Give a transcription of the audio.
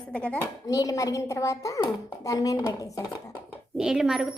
వస్తుంది కదా, నీళ్ళు మరిగిన తర్వాత దాని మీద పెట్టేసేస్తా. నీళ్ళు మరుగు.